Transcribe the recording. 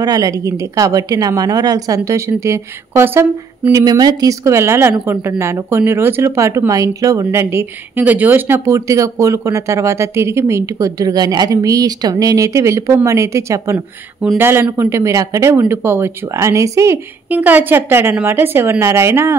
మనవరాలు అడిగింది కాబట్టి నా మనవరాలు సంతోషం కోసం మిమ్మల్ని తీసుకువెళ్ళాలనుకుంటున్నాను. కొన్ని రోజుల పాటు మా ఇంట్లో ఉండండి. ఇంకా జ్యోత్స్న పూర్తిగా కోలుకున్న తర్వాత తిరిగి మీ ఇంటికి వద్దురు కానీ అది మీ ఇష్టం. నేనైతే వెళ్ళిపోమని అయితే చెప్పను. ఉండాలనుకుంటే మీరు అక్కడే ఉండిపోవచ్చు అనేసి ఇంకా చెప్తాడనమాట శివనారాయణ.